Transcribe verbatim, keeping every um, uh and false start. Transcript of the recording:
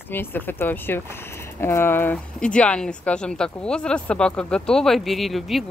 Месяцев это вообще э, идеальный, скажем так, возраст. Собака готовая, бери, люби.